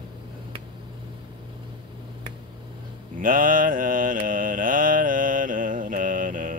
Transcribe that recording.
Na na na na na na na.